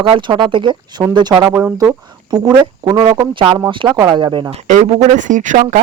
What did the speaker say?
সকাল 6টা থেকে সন্ধ্যে 6টা পর্যন্ত পুকুরে কোনো রকম চার মশলা করা যাবে না। এই পুকুরে সিট সংখ্যা।